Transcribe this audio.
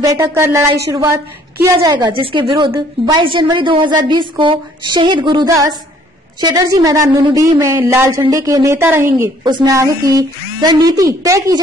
बैठक कर लड़ाई शुरुआत किया जाएगा, जिसके विरुद्ध 22 जनवरी 2020 को शहीद गुरुदास चटर्जी मैदान नुनुडीह में लाल झंडे के नेता रहेंगे। उसमें आगे की रणनीति तय की।